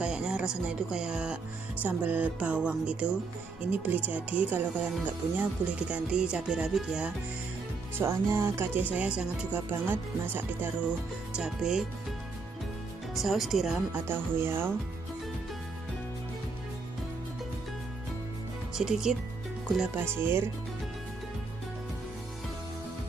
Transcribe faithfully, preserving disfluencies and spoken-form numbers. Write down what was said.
Kayaknya rasanya itu kayak sambal bawang gitu. Ini beli jadi, kalau kalian nggak punya boleh diganti cabai rawit ya. Soalnya K C saya sangat suka banget masak ditaruh cabai. Saus tiram atau hoyau, sedikit gula pasir.